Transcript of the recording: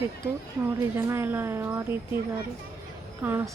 ಇತ್ತು. ನೋಡಿ, ಜನ ಎಲ್ಲ ಯಾವ ರೀತಿ ಇದ್ದಾರೆ. ಕಾಣಿಸ್.